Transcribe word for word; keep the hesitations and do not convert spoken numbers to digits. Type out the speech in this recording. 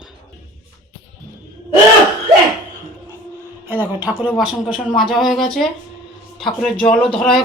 এই দেখো, ঠাকুরের বাসন কোসন মাজা হয়ে গেছে, ঠাকুরের জলও ধরা।